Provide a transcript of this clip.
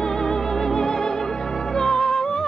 So.